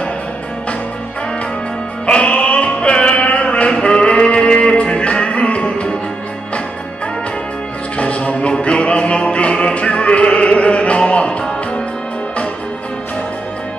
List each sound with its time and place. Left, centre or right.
2.0 s music: left
8.0 s music: left